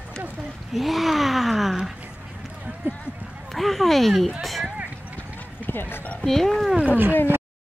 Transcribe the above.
Yeah. Right. I can't stop. Yeah.